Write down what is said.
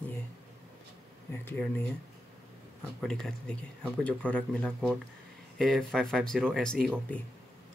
ये क्लियर नहीं है, आपको दिखाते। देखिए हमको जो प्रोडक्ट मिला कोड AF550SEOP।